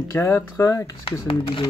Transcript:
4, qu'est-ce que ça nous dit d'autre?